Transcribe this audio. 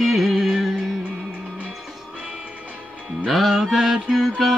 Now that you're gone.